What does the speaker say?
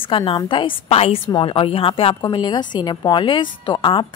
इसका नाम था स्पाइस मॉल और यहाँ पे आपको मिलेगा सिनेपोलिस। तो आप